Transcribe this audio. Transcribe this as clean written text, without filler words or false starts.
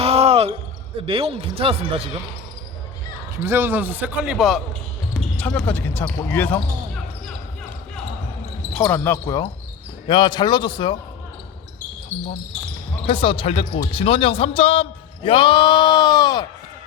아, 내용 괜찮았습니다 지금. 김세훈 선수 세컨 리바 참여까지 괜찮고 유혜성 파울 안 나왔고요. 야, 잘 넣어줬어요. 3번 패스아웃 잘 됐고 진원형 3점. 야.